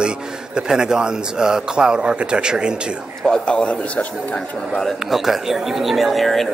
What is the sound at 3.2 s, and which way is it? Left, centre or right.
Speech, centre.